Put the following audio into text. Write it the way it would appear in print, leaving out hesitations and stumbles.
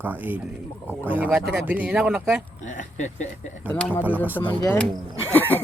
Kain o kaya Ibate ka binina ko nakay. Nagpapalakas daw to.